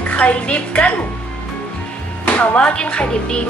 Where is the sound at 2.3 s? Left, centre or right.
Left.